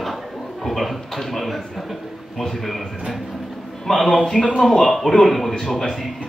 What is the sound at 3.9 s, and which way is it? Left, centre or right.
Speech, centre.